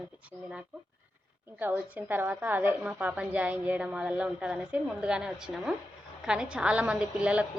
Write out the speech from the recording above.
అనిపించింది నాకు. ఇంకా వచ్చిన తర్వాత అదే మా పాపని జాయిన్ చేయడం అదల్లా ఉంటుంది అనేసి ముందుగానే వచ్చినాము. కానీ చాలామంది పిల్లలకు.